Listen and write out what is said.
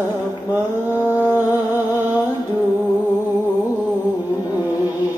Madu.